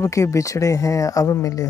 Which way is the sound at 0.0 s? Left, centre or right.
Left.